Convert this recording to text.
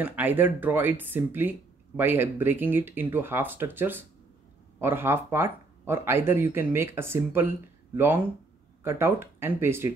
You can either draw it simply by breaking it into half structures or half part, or either you can make a simple long cutout and paste it.